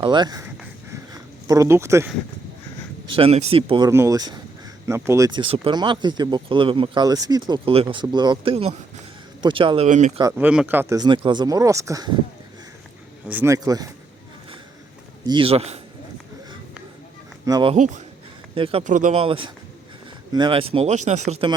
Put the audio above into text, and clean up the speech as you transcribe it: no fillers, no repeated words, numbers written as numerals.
Але продукти ще не всі повернулись на полиці супермаркетів, бо коли вимикали світло, коли особливо активно почали вимикати, зникла заморозка, зникла їжа на вагу, яка продавалась, не весь молочний асортимент.